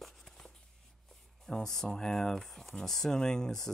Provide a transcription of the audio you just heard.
I also have, I'm assuming this